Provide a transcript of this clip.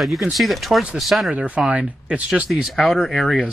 You can see that towards the center they're fine. It's just these outer areas.